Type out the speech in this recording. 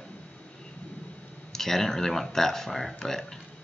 Okay, I didn't really want that far, but...